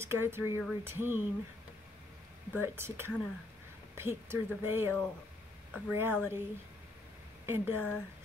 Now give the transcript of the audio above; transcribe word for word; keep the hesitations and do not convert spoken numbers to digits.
Go through your routine, but to kind of peek through the veil of reality and uh,